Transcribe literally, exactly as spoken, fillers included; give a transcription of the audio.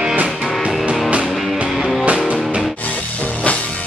(no speech)